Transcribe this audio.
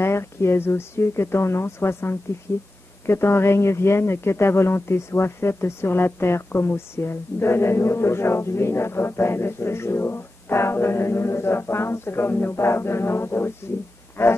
Père qui es aux cieux, que ton nom soit sanctifié, que ton règne vienne, que ta volonté soit faite sur la terre comme au ciel. Donne-nous aujourd'hui notre pain de ce jour. Pardonne-nous nos offenses comme nous pardonnons aussi à